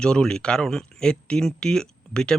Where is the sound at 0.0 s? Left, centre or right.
Centre.